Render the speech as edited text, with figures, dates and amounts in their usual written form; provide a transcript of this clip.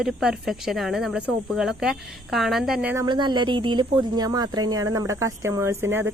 ഒരു പെർഫെക്ഷനാണ്. നമ്മുടെ സോപ്പുകളൊക്കെ കാണാൻ തന്നെ നമ്മൾ നല്ല രീതിയിൽ പൊതിഞ്ഞാൽ മാത്രമേ തന്നെയാണ് നമ്മുടെ കസ്റ്റമേഴ്സിന് അത്.